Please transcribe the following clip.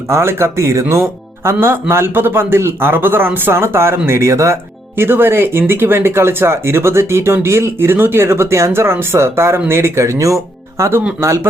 ആളിക്കത്തിയിരുന്നു. അന്ന് 40 പന്തിൽ 60 റൺസാണ് താരം നേടിയത്. ഇതുവരെ ഇന്ത്യക്ക് വേണ്ടി കളിച്ച 20 T20യിൽ 275 റൺസ് താരം നേടിക്കഴിഞ്ഞു. അതും 40.